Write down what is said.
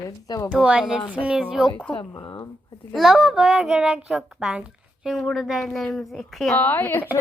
Lavabo falan da koy. Tuvaletimiz yok. Tamam. Hadi lavabo Lavaboya gerek yok bence. Çünkü burada ellerimizi yıkıyoruz. Hayır.